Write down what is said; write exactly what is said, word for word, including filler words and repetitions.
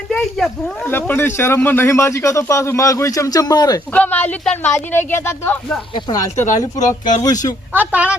બેહી ગયા ભો. એટલે પણ એ શરમમાં નહીં માજી કા તો પાછું માગું ચમચમ મારે. હુકમ આલ્યું તને માજી નહીં કહેતા તો. એ પણ હાલ તો રાલીપુર કરવું શું? આ તારા.